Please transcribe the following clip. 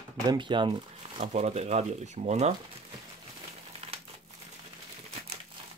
Δεν πιάνει αν φοράτε γάντια το χειμώνα.